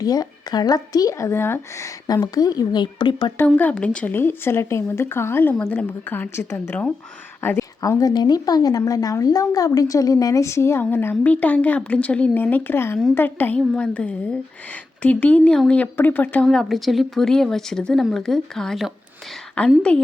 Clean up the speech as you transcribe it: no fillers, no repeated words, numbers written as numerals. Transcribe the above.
கலத்தி அது நமக்கு இவங்க இப்படிப்பட்டவங்க அப்படின்னு சொல்லி சில டைம் வந்து காலம் வந்து நமக்கு காட்சி தந்துடும். அது அவங்க நினைப்பாங்க நம்மளை நல்லவங்க அப்படின்னு சொல்லி நினச்சி அவங்க நம்பிட்டாங்க அப்படின்னு சொல்லி நினைக்கிற அந்த டைம் வந்து திடீர்னு அவங்க எப்படிப்பட்டவங்க அப்படின்னு சொல்லி புரிய வச்சிருது நம்மளுக்கு காலம். அந்த.